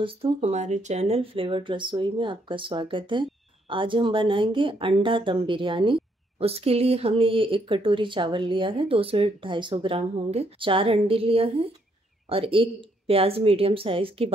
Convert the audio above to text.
दोस्तों, हमारे channel flavoured रसोई में आपका स्वागत है। आज हम बनाएंगे अंडा दम बिरयानी। उसके लिए हमने ये एक कटोरी चावल लिया है, 200-250 ग्राम होंगे। 4 अंडे लिया है और एक प्याज मीडियम साइज़ की।